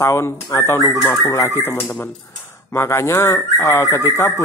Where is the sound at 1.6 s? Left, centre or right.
Left.